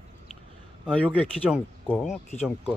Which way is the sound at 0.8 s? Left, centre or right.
Centre.